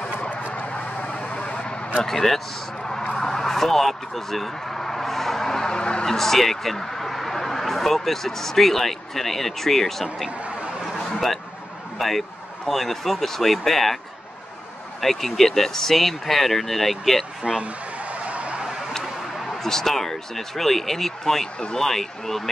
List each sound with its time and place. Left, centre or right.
0.5 s vehicle: left
2.0 s speech: centre
3.1 s a sound: centre
6.0 s speech: centre
10.9 s a sound: centre
12.0 s speech: centre
15.0 s speech: centre
17.4 s speech: centre
18.2 s vehicle: right
19.3 s speech: centre